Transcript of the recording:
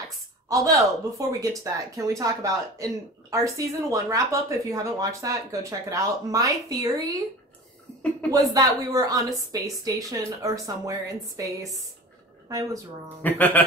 Although, before we get to that, can we talk about, in our season 1 wrap-up, if you haven't watched that, go check it out. My theory was that we were on a space station or somewhere in space. I was wrong.